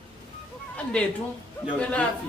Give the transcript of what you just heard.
Annde tun, ɓe laafi.